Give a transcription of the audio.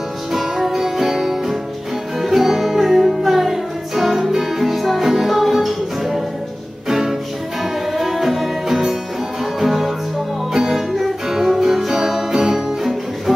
ใจ หลงลืมไปว่าทำให้เธอต้องเจ็บ แค่ไหน ขอโทษนะหัวใจ